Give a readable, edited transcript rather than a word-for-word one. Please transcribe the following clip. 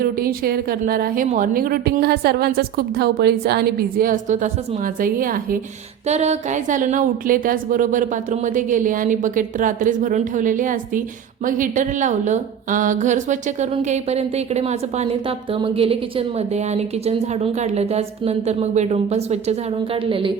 Routine share करणार आहे. Morning routine हा सर्वांचाच खूप धावपळीचा आणि बिझी असतो, तसंच माझाही आहे. तर काय झालं ना, उठले त्याचबरोबर बाथरूममध्ये गेले आणि बकेट रात्रीच भरून ठेवलेली असती. मग हीटर लावलं, घर स्वच्छ करून घेईपर्यंत इकडे माझं पाणी तापतं. मग गेले किचनमध्ये आणि किचन झाडून काढलं. त्याचनंतर मग बेडरूम पण स्वच्छ झाडून काढलेले.